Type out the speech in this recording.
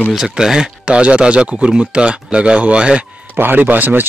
मिल सकता है। ताजा ताजा कुकुरमुत्ता लगा हुआ है। पहाड़ी भाषा में।